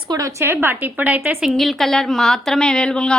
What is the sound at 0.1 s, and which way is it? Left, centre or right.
Speech, right.